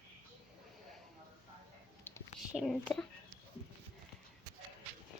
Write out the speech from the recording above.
Şimdi.